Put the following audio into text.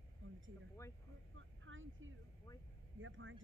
On the teeter. Boy. Pine too. Boy. Yeah, pine.